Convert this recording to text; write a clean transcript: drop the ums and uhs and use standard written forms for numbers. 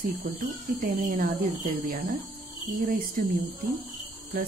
Equal to, ഈ ടേമിനെ ഞാൻ ആദ്യം എടുത്തെഴുതിയാണ്, e raise to mu t plus.